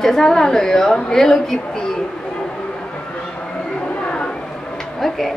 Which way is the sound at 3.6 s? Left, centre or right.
Centre.